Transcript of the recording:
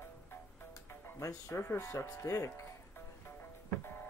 My server sucks dick.